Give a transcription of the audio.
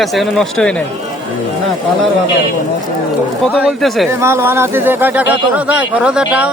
আছে, এখনো নষ্ট হয় নাই। না, কালার ভালো। কত বলতেছে? মাল বানাতে যে কয় টাকা খরচ হয়, খরচের।